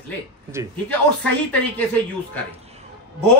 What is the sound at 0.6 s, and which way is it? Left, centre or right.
Speech, centre.